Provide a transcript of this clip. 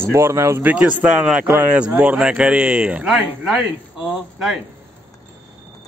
Сборная Узбекистана, кроме сборной Кореи. Line, line, line.